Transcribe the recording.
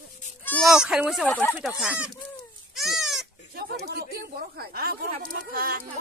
Wow, khairok masa motom sui tokha.